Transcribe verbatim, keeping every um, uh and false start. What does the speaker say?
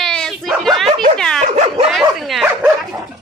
ସୁନା ବିଟା, ସୁନା, ସୁନା।